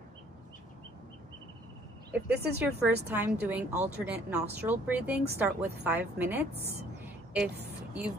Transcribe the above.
If this is your first time doing alternate nostril breathing, start with 5 minutes. If you've